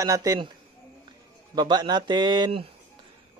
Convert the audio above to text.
Natin. Baba natin.